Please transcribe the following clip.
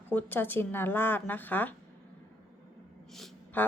พุทธชินราชนะคะ พระ